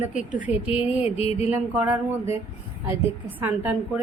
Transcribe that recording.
একটু ফেটিয়ে নিয়ে দিয়ে দিলাম কড়ার মধ্যে। আর স্নান টান করে।